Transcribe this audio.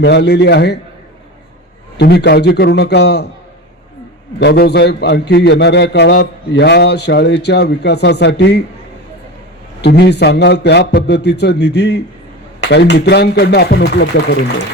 मिळालेली आहे. तुम्ही काळजी करू नका जाधव साहेब, आणखी येणाऱ्या काळात या शाळेच्या विकासासाठी तुम्ही सांगाल त्या पद्धतीचं निधी काही मित्रांकडनं आपण उपलब्ध करून देऊ.